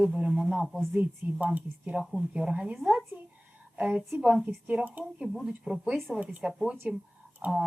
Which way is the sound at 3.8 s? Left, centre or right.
Centre.